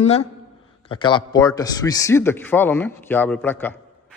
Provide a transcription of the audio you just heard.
Aquela porta suicida que falam, né? Que abre pra cá.